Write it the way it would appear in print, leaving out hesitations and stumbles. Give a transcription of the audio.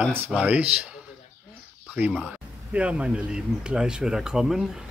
Ganz weich. Prima. Ja, meine Lieben, gleich wieder kommen.